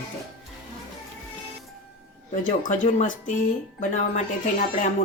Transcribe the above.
તો જો ખજૂર મસ્તી બનાવવા માટે થઈને આપણે આ.